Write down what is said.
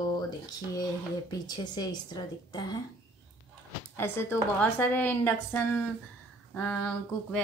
तो देखिए ये पीछे से इस तरह दिखता है। ऐसे तो बहुत सारे इंडक्शन कुकवेयर।